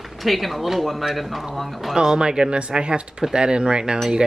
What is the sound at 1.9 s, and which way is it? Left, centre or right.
Speech, right.